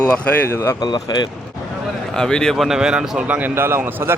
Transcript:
அல்லாஹ் ஹைர், ஜஸாக்கல்லாஹ் ஹைர். வீடியோ பண்ண வேணான்னு சொல்கிறாங்க. என்றாலும் அவங்க சதா.